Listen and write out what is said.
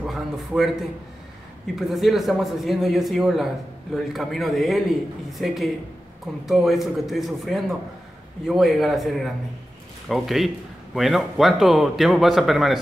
Trabajando fuerte. Y pues así lo estamos haciendo. Yo sigo el camino de él y sé que con todo esto que estoy sufriendo, yo voy a llegar a ser grande. Ok. Bueno, ¿cuánto tiempo vas a permanecer?